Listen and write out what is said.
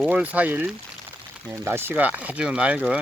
5월 4일 날씨가 아주 맑은.